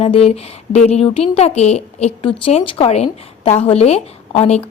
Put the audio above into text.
আপনাদের ডেলি রুটিনটাকে একটু চেঞ্জ করেন, তাহলে অনেক।